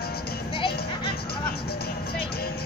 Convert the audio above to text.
6, abajo. 6.